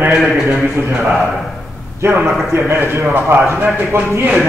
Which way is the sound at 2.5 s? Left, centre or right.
Right.